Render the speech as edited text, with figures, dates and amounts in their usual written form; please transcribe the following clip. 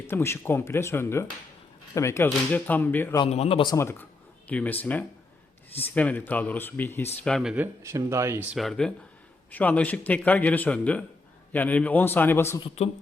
Çektim, ışık komple söndü. Demek ki az önce tam bir randımanda basamadık düğmesine. Hissedemedik daha doğrusu, bir his vermedi. Şimdi daha iyi his verdi. Şu anda ışık tekrar geri söndü. Yani 10 saniye basılı tuttum.